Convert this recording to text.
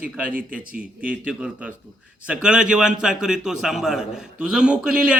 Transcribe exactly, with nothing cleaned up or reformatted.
काळजी त्याची ते ते करत असतो. सकळ जीवांचा करीतो सांभाळ, तुझं मोकलेले.